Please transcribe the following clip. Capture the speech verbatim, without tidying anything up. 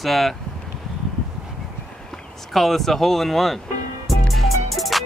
Uh, let's call this a hole in one.